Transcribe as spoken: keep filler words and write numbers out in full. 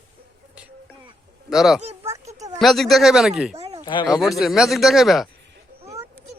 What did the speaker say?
দাঁড়াও, ম্যাজিক দেখাইবা নাকি? হ্যাঁ, বলছে ম্যাজিক দেখাইবা।